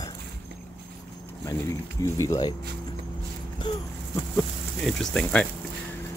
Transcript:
My new UV light. Interesting, right?